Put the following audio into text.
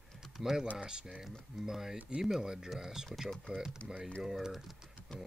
My last name, my email address, which I'll put my your own.